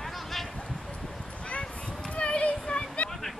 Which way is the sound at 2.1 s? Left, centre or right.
Left.